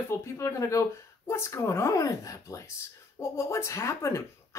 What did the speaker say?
People are going to go, what's going on in that place? What's happening?